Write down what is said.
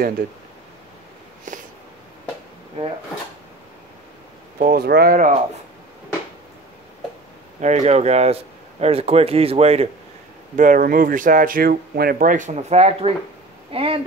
Ended. Yeah. Pulls right off. There you go, guys. There's a quick, easy way to remove your side chute when it breaks from the factory. And